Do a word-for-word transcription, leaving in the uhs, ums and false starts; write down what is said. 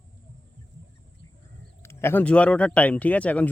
এখন জোয়ার ওঠার টাইম, ঠিক আছে? এখন।